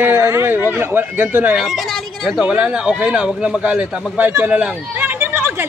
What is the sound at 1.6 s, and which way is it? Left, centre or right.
Speech, centre.